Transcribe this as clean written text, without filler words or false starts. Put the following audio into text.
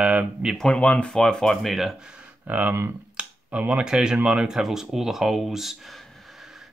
Yeah, 0.155 meter. On one occasion, Manu covers all the holes.